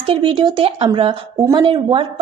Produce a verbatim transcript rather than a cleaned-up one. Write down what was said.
আজকের ভিডিওতে আমরা ওমানের ওয়ার্ক।